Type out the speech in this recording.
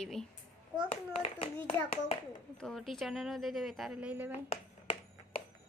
કોકનું હતું, બીજા કોકનું. તો ટીચરને ન દઈ દેવાય? તારે લઈ લેવાય.